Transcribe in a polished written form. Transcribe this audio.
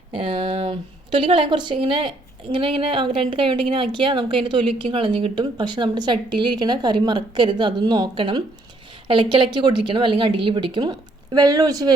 തൊലി കളയാൻ കുറച്ച് ഇങ്ങനെ ഇങ്ങനെ ഇങ്ങനെ രണ്ട് കൈ കൊണ്ട് ഇങ്ങനെ ആക്കിയാൽ നമുക്ക് അതിന്റെ തൊലിക്കും കളഞ്ഞ് കിട്ടും. പക്ഷെ നമ്മുടെ ചട്ടിയിലിരിക്കണ കറി മറക്കരുത്, അതൊന്ന് നോക്കണം. ഇളക്കി ഇളക്കി കൊടുത്തിരിക്കണം, അല്ലെങ്കിൽ അടിയിൽ പിടിക്കും. വെള്ളം ഒഴിച്ച്.